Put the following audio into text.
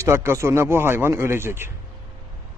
Dakika sonra bu hayvan ölecek.